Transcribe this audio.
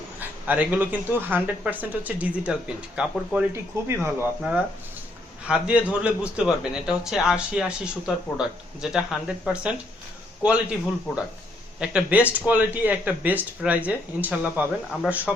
আর এগুলো কিন্তু 100% হচ্ছে ডিজিটাল প্রিন্ট। কাপড় কোয়ালিটি খুবই ভালো, আপনারা হাত দিয়ে ধরলে বুঝতে পারবেন। এটা হচ্ছে 80-80 সুতার প্রোডাক্ট, যেটা 100% কোয়ালিটিফুল প্রোডাক্ট। একটা বেস্ট কোয়ালিটি একটা বেস্ট প্রাইজে ইনশাল্লাহ পাবেন। আমরা সব।